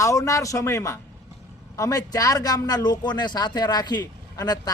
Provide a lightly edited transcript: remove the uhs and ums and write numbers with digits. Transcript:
આવનાર સમયમાં અમે ચાર ગામના લોકોને સાથે રાખી અને.